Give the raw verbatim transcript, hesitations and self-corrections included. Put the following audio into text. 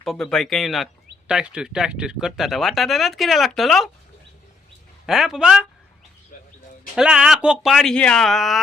પબે ભાઈ કઈ ના ટાઈસ ટુસ ટાઈસ ટુસ કરતા હતા, વાતા તો નથી કર્યા લાગતો. લો હે પબા, એટલે આ કોક પાડી છે આ.